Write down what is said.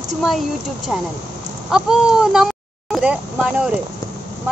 To my YouTube channel. അപ്പോൾ നമ്മൾ മണോറ്.